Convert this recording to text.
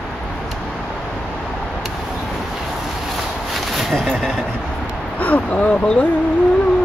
Oh, hold on.